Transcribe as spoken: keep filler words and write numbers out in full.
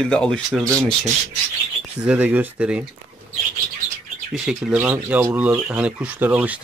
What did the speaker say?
Alıştırdığım için size de göstereyim. Bir şekilde ben yavruları, hani kuşları alıştırdım.